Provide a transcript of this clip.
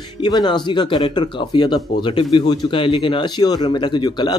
Even आशी का character काफी ज्यादा पॉजिटिव भी हो चुका है, लेकिन आशी और रमीला के जो कला।